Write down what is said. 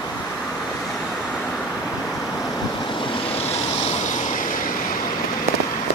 (no speech)